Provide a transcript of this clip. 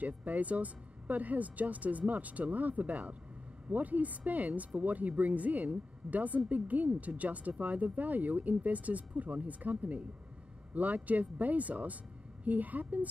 Jeff Bezos, but has just as much to laugh about. What he spends for what he brings in doesn't begin to justify the value investors put on his company. Like Jeff Bezos, he happens